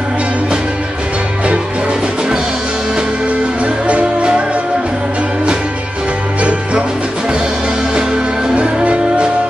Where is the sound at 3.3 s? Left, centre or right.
Right.